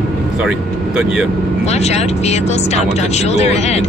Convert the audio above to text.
Sorry, third gear. Watch out, vehicle stopped on shoulder ahead.